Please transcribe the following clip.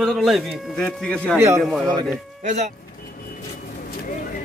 বজাত ওলাই আহিবি। দে, ঠিক আছে, আহিম দে মই, অ, দে। এ যা।